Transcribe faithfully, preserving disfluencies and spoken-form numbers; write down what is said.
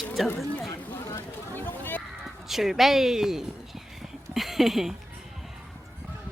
진짜 많네. 출발!